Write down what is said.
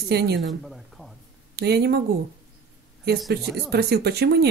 Христианином. Но я не могу. Я спросил, почему нет?